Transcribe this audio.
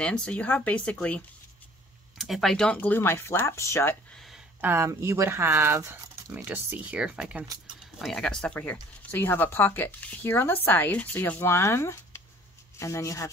In. So you have basically, if I don't glue my flap shut, you would have, let me just see here if I can, oh yeah, I got stuff right here. So you have a pocket here on the side. So you have one, and then you have